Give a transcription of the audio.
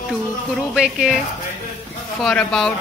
To Kurubeke for about